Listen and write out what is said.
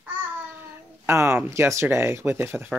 Yesterday with it for the first.